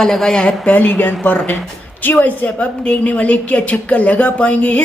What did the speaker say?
लगाया है पहली गेंद पर। जी भाई साहब अब देखने वाले क्या छक्का लगा पाएंगे।